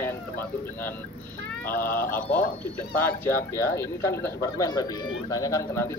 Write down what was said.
Termasuk dengan Dirjen Pajak ya. Ini kan lintas departemen berarti urusannya kan nanti.